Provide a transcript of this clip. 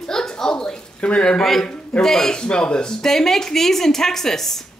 It looks ugly. Come here, everybody. Everybody, smell this. They make these in Texas.